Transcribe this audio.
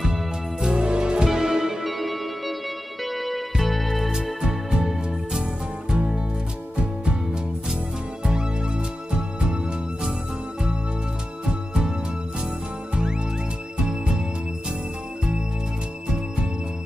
(no speech)